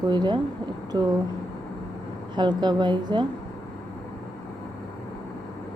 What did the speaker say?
কইরা একটু হালকা বাইজা।